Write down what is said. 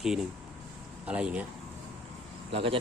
ทีหนึ่ง อะไรอย่างเงี้ย เราก็จะ